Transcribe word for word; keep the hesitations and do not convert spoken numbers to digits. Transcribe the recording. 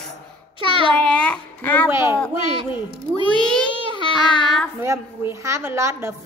Where No, where we we We have Nối âm. We have a lot of.